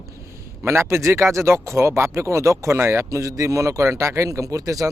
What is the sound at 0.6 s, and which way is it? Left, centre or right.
Speech, right.